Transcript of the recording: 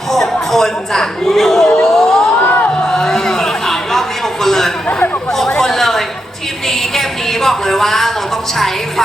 6 คนจ้ะ รอบนี้6คนเลย 6 คนเลย ทีมนี้เกมนี้บอกเลยว่าเราต้องใช้